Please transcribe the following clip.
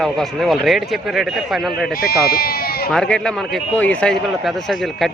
అవకాశం ఉంది. వాళ్ళు రేట్ చెప్పిన రేట్ అయితే ఫైనల్ రేట్ అయితే కాదు. మార్కెట్లో మనకి ఎక్కువ ఈ సైజు పిల్లలు, పెద్ద సైజులు.